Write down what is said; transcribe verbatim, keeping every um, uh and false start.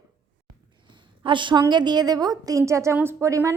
আর সঙ্গে দিয়ে দেব তিন চা চামচ পরিমাণ।